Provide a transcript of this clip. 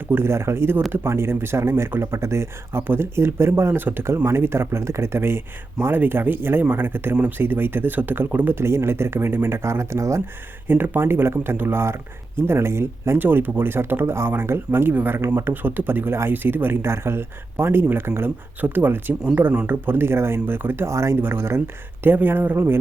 கூறுகிறார்கள். இதுகுறித்து பாண்டியிடம் விசாரணை மேற்கொள்ளப்பட்டது. அப்போது இதில் பெரும்பாலான சொத்துக்கள் மனைவி தரப்பிலிருந்து கிடைத்தவை. மாளவிகாவை இளைய மகனுக்கு திருமணம் செய்து வைத்தது சொத்துக்கள் குடும்பத்திலேயே நிலைத்திருக்க வேண்டும் என்ற காரணத்தினால்தான் என்று பாண்டி விளக்கம் தந்துள்ளார். இந்த நிலையில் லஞ்ச ஒழிப்பு போலீசார் தொடர்ந்து ஆவணங்கள், வங்கி விவரங்கள் மற்றும் சொத்து பதிவுகளை ஆய்வு செய்து வருகின்றார்கள். பாண்டியின் விளக்கங்களும் சொத்து வளர்ச்சியும் ஒன்றுடன் ஒன்று பொருந்துகிறதா என்பது குறித்து ஆராய்ந்து வருவதுடன் தேவையானவர்கள் மேலும்.